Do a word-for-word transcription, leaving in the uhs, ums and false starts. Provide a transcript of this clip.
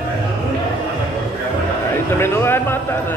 Aí também não vai matar, não.